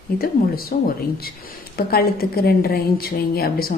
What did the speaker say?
இது முழுசும் 1 இன்ச். இப்போ கழுத்துக்கு 2.5 இன்ச் வைங்க அப்படி.